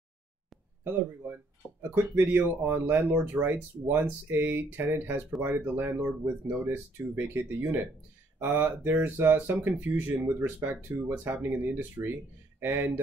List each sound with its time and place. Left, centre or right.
0.8 s speech: right